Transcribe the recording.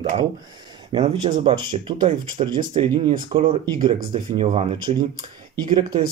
Mianowicie zobaczcie, tutaj w 40 linii jest kolor Y zdefiniowany, czyli Y to jest